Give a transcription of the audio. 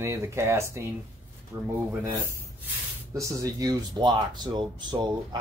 Any of the casting, removing it. This is a used block, so.